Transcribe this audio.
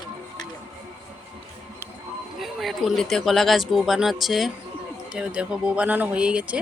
পণ্ডিতে কলা গাছ বউ বানাচ্ছে। তো দেখো বউ বানানো হয়ে গেছে।